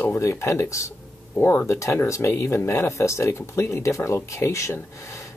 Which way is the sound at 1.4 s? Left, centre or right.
Left.